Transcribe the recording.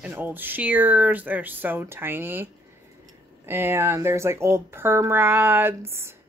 And old shears. They're so tiny. And there's like old perm rods.